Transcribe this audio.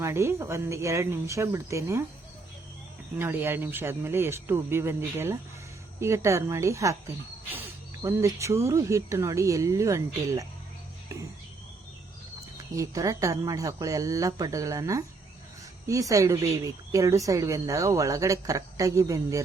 ಮಾಡಿ ಒಂದು 2 ನಿಮಿಷ ಬಿಡ್ತೇನೆ. ನೋಡಿ, 2 ನಿಮಿಷ ಆದಮೇಲೆ ಎಷ್ಟು ಉಬ್ಬಿ ಬಂದಿದೆಯಲ್ಲ. ಈಗ ಟರ್ನ್ ಮಾಡಿ ಹಾಕ್ತೇನೆ. ಒಂದು ಚೂರು ಹಿಟ್ಟು ನೋಡಿ ಎಲ್ಲಿಯೂ ಅಂಟಿಲ್ಲ. ಈ ಥರ ಟರ್ನ್ ಮಾಡಿ ಹಾಕೊಳ್ಳಿ ಎಲ್ಲ ಪಡ್ಡುಗಳನ್ನು. ಈ ಸೈಡು ಬೇಯಬೇಕು. ಎರಡು ಸೈಡ್ ಬೆಂದಾಗ ಒಳಗಡೆ ಕರೆಕ್ಟಾಗಿ ಬೆಂದಿರುತ್ತೆ.